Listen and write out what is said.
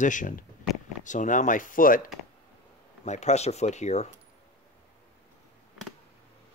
Position. So now my foot, my presser foot here,